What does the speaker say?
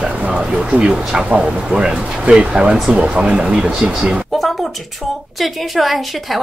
那有助于强化我们国人对台湾自我防卫能力的信心。国防部指出，这军售案是台湾。